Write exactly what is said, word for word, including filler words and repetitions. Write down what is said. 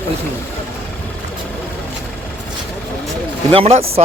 ഇത് നമ്മുടെ.